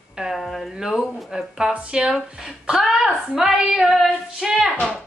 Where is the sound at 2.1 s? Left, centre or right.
Centre.